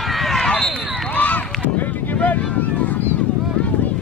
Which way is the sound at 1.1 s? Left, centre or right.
Left.